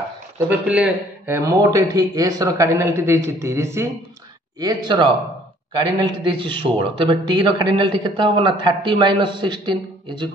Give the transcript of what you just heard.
ତେବେ ପିଲେ, ମୋଟ ଏଠି ଏସ୍ର କାର୍ଡ଼ିନାଲିଟି ଦେଇଛି 30, ଏଚ୍ର କାର୍ଡ଼ିନାଲିଟି ଦେଇଛି 16। ତେବେ ଟିର କାର୍ଡ଼ିନାଲିଟି କେତେ ହେବ ନା 30 ମାଇନସ୍ 16 is.